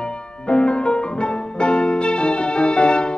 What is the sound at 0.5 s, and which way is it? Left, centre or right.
Music, left.